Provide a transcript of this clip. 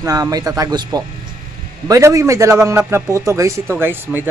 Na may tatagos po. By the way, may dalawang nap na po to guys. Ito guys, may